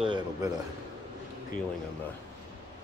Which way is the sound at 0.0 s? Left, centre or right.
Centre.